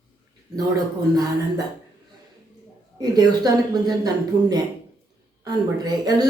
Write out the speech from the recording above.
ನೋಡೋಕ್ಕೊಂದು ಆನಂದ. ಈ ದೇವಸ್ಥಾನಕ್ಕೆ ಬಂದರೆ ನನ್ನ ಪುಣ್ಯ ಅಂದ್ಬಿಟ್ರೆ ಎಲ್ಲ.